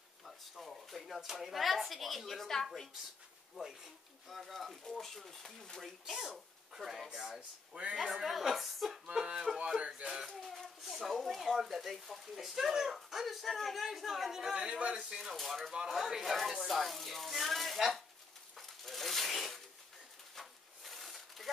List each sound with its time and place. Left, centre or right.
0.2 s speech: centre
3.5 s speech: centre
5.8 s speech: centre
7.1 s speech: centre
7.7 s a man's voice: right
8.3 s speech: centre
9.0 s speech: right
10.2 s speech: centre
14.5 s speech: right
15.0 s speech: centre
15.3 s speech: centre
18.6 s a sound: centre